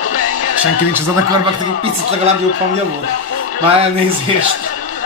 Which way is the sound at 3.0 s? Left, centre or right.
Left.